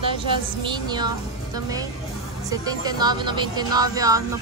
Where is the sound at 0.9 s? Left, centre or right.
Centre.